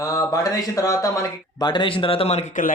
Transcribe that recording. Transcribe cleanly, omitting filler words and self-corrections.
Button వేసిన తర్వాత మనకి ఇక్కడ.